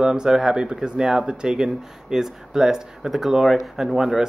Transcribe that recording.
I'm so happy because now the Tegan is blessed with the glory and wondrous.